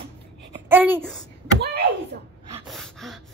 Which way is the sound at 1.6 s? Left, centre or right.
Right.